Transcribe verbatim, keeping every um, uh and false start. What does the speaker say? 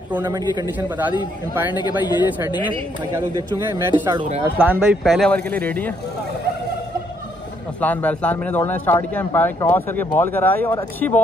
Tournament की condition बता दी empire ने कि भाई ये ये सेटिंग है, बाकी आप लोग देख चुके हैं। मैच स्टार्ट हो रहा है। अरसलान भाई पहले ओवर के लिए रेडी है। अरसलान भाई अरसलान मैंने दौड़ना स्टार्ट किया, एम्पायर क्रॉस करके बॉल कराई और अच्छी बॉल।